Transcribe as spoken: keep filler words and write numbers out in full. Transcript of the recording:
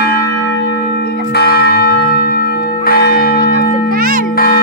Dito. Bell.